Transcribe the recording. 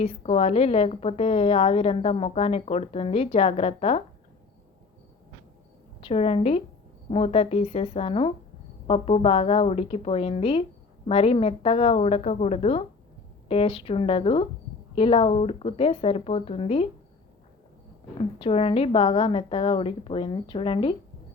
తీసుకోవాలి, లేకపోతే ఆవిరంతా ముఖానికి కొడుతుంది, జాగ్రత్త. చూడండి, మూత తీసేసాను. పప్పు బాగా ఉడికిపోయింది. మరీ మెత్తగా ఉడకకూడదు, టేస్ట్ ఉండదు. ఇలా ఉడికితే సరిపోతుంది. చూడండి, బాగా మెత్తగా ఉడికిపోయింది. చూడండి.